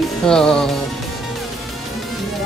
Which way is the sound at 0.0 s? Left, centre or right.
Centre.